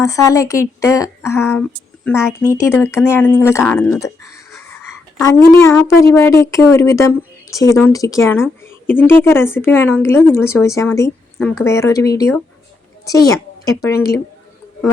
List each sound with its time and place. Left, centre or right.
0.0 s speech: centre
5.5 s speech: centre
11.3 s speech: centre
11.6 s speech: centre